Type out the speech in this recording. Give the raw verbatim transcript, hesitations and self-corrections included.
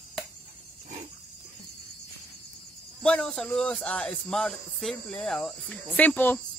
Bueno, saludos a Smart Simple, a Simple. Simple.